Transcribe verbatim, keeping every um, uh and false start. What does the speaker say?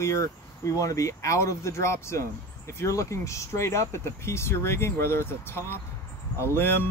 We want to be out of the drop zone. If you're looking straight up at the piece you're rigging, whether it's a top, a limb,